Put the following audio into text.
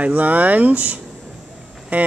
Lunge.